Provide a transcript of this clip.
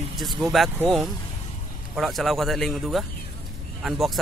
Just go back home. ᱚᱲᱟᱜ ᱪᱟᱞᱟᱣ ᱠᱟᱛᱮ ᱞᱤᱧ ᱩᱫᱩᱜᱟ, ᱟᱱᱵᱚᱠᱥ᱾